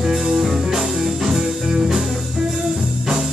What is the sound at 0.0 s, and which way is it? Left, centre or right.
Music, centre.